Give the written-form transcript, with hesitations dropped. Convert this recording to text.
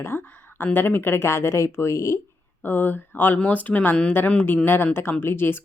అందరం ఇక్కడ గ్యాదర్ అయిపోయి ఆల్మోస్ట్ మేము అందరం డిన్నర్ అంతా కంప్లీట్ చేసుకున్నాం.